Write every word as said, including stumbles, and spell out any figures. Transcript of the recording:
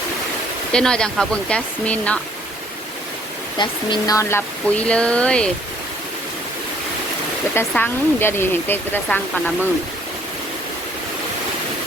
เจ้าน้อยจังเขาเบิ่งจัสมินเนาะ จัสมินนอนหลับปุ๋ยเลย เป็นตาซังเดี๋ยวนี้เห็นเต็กเป็นตาซังปานละมือ